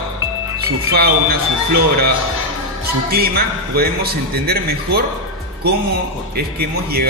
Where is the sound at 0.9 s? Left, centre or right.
Right.